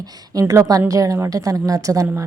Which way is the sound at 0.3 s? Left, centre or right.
Right.